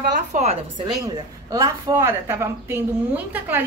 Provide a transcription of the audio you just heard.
Lá fora, você lembra? Lá fora tava tendo muita claridade.